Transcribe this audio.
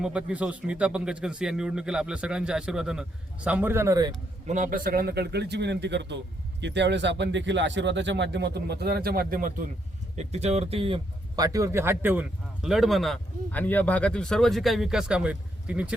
पत्नी सौ स्मिता पंकज कनसे या निवडणुकीला आपल्या सगळ्यांच्या आशीर्वादानं सामोरे जाणार आहे. म्हणून आपल्या सगळ्यांना कळकळीची विनंती करतो की त्यावेळेस आपण देखील आशीर्वादाच्या माध्यमातून, मतदानाच्या माध्यमातून एक तिच्यावरती पाठीवरती हात ठेवून लढ म्हणा आणि या भागातील सर्व जी काही विकास कामं आहेत ती निश्चित.